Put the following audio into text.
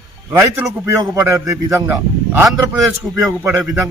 రైతులకు ఉపయోగపడే విధంగా, ఆంధ్రప్రదేశ్కు ఉపయోగపడే విధంగా.